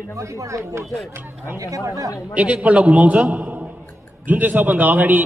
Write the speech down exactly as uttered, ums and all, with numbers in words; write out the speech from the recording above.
एक एकपल्ट घुमाउँछ, जुन चाहिँ सबभन्दा अगाडि।